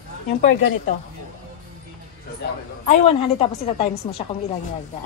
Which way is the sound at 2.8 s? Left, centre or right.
Centre.